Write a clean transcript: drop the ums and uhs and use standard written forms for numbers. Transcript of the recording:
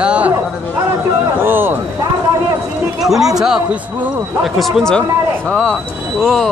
ओ ठुली छ खुसबु। ए खुसबु पनि छ? छ। ओ।